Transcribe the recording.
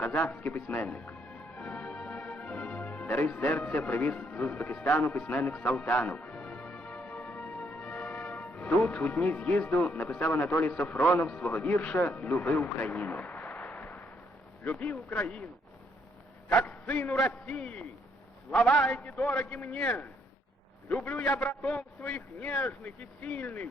Казахський письменник. Дари серця привіз з Узбекистану письменник Салтанов. Тут, у дні з'їзду, написав Анатолій Софронов свого вірша «Люби Україну». Люби Украину, как сыну России, слова эти дороги мне. Люблю я братов своих нежных и сильных.